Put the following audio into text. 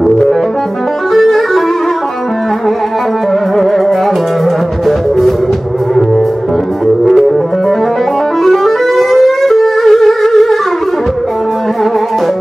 (no speech)